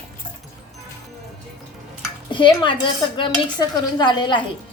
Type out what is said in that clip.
हे माझं सगळं मिक्स करून झालेलं आहे.